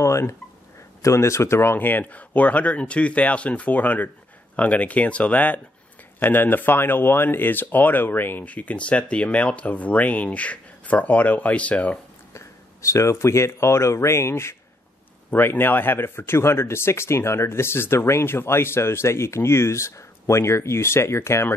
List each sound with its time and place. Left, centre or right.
0.0 s a sound: left
1.0 s speech: left; by 12.0 s centre
12.4 s speech: left